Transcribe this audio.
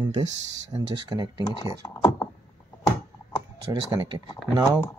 This and just connecting it here. So it is connected. Now.